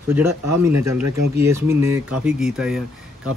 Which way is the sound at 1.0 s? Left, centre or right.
Right.